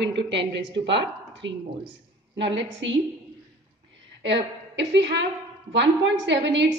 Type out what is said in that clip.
Into 10 raised to power 3 moles. Now let's see. If we have 1.78